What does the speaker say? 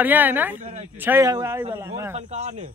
बढ़िया है ना? छै एहि वाला।